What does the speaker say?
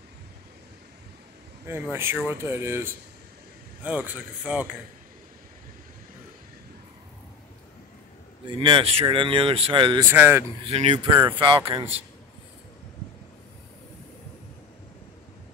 I'm not sure what that is. That looks like a falcon. They nest right on the other side of this head. There's a new pair of falcons.